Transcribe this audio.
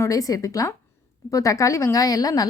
சேர்த்துக்கலாம். இப்போ தக்காளி வெங்காயம் எல்லாம் நல்லா